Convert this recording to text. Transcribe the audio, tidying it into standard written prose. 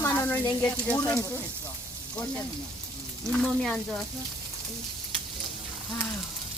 만 원을 남겨드려서 그것 때문에. 잇몸이 안 좋아서.